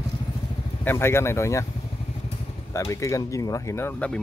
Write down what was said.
Em thay gân này rồi nha. Tại vì cái gân zin của nó thì nó đã bị.